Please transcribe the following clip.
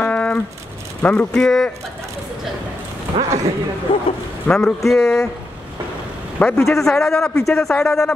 Ma'am रुकिए, ma'am रुकिए भाई, पीछे से साइड आ जाना, पीछे से साइड आ जाना।